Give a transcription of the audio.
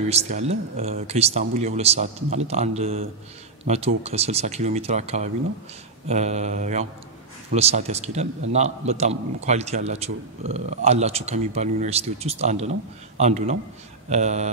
ዩኒቨርሲቲ አለ። ከኢስታንቡል የ2 ሰዓት ማለት 160 ኪሎ ሜትር አካባቢ ነው። ያው 2 ሰዓት ያስኬዳል እና በጣም quality አላቸው ከሚባሉ ዩኒቨርሲቲዎች ውስጥ አንዱ ነው።